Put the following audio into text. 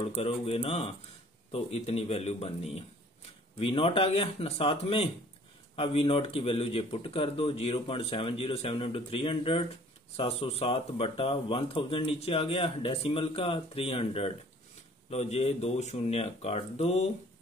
करोगे ना तो इतनी वैल्यू बननी है। We not आ गया ना साथ में। अब we not की वैल्यू ये पुट कर दो, 0.707 into 300, 707 बटा 1000 नीचे आ गया डेसिमल का 300। लो जे दो शून्य काट दो।